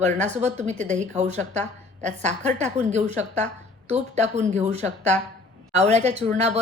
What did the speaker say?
वरणासोबत तुम्ही ते दही खाऊ शकता, त्यात साखर टाकून घेऊ शकता, तूप टाकून घेऊ शकता. आवळ्याच्या चूर्णाबरोबर.